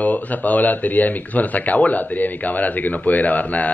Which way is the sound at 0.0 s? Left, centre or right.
Left.